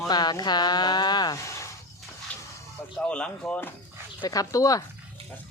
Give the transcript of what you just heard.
ป่าค่ะ ไปเกาหลังก่อน ไปขัดตัว